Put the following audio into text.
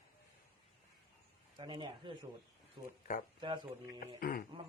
ตอนนี้เนี่ยคือสูตร ครับ แต่ละสูตรนี้มัน